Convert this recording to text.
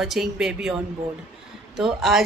Watching baby on board. तो आज।